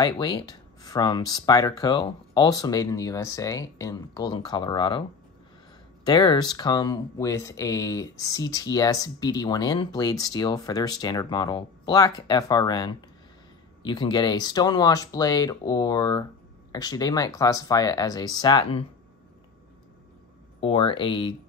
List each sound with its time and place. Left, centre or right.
0.0 s speech: centre
6.0 s speech: centre
20.6 s speech: centre